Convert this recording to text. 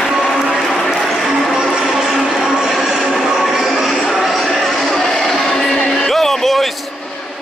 Come on, boys.